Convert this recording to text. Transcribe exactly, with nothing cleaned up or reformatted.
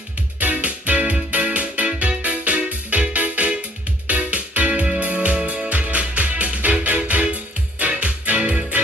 (no speech)